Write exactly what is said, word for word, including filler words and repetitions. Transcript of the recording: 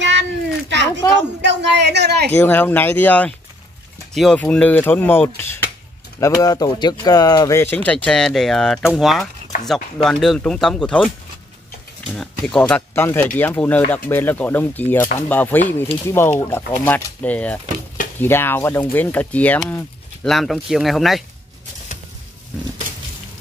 Chiều ngày hôm nay thì chi hội phụ nữ thôn một là vừa tổ chức uh, vệ sinh sạch sẽ để uh, trồng hoa dọc đoạn đường trung tâm của thôn. Thì có các toàn thể chị em phụ nữ, đặc biệt là có đồng chí Phan Bảo Phi, bí thư chi bộ đã có mặt để chỉ đạo và động viên các chị em làm trong chiều ngày hôm nay.